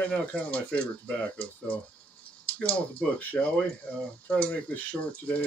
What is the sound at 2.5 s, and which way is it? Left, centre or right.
Speech, left.